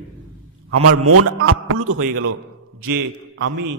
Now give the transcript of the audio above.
আমার মন আপ্লুত হয়ে গেল যে আমি।